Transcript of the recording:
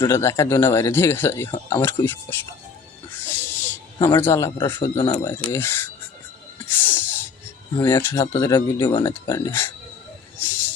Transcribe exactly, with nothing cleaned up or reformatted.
ভিডিওটা দেখা দিও না বাইরে, দেখে যাই, আমার খুবই কষ্ট, আমার জ্বালা পড়া সহ্য না বাইরে। আমি এক সপ্তাহ ধরে ভিডিও বানাতে পারিনি।